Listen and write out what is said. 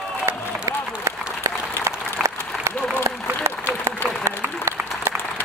Bravo! Eu vă mulțumesc că sunteți aici.